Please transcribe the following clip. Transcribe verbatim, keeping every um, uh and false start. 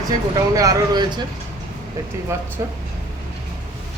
গোডাউনে আরও রয়েছে, দেখতেই পাচ্ছ।